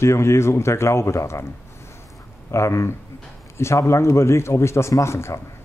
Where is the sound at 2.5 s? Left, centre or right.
Left.